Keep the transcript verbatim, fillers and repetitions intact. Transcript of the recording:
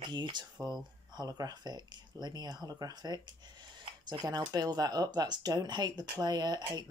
Beautiful holographic, linear holographic. So again, I'll build that up. That's Don't Hate the Player, Hate